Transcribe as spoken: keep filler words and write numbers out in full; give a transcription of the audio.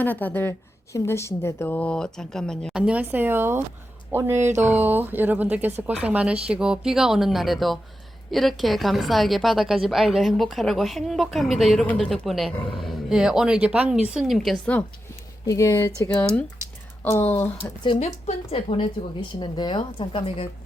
얼마나 다들 힘드신데도 잠깐만요. 안녕하세요. 오늘도 여러분들께서 고생 많으시고 비가 오는 날에도 이렇게 감사하게 바닷가 집 아이들 행복하라고 행복합니다. 여러분들 덕분에. 예, 오늘 이게 박미수님께서 이게 지금 어 지금 몇 번째 보내주고 계시는데요. 잠깐만 이거.